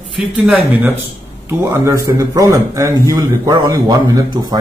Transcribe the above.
59 minutes to understand the problem, and he will require only 1 minute to find.